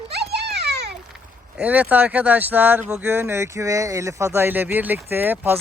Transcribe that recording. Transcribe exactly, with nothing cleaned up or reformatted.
Evet arkadaşlar, bugün Öykü ve Elif Ada ile birlikte pazar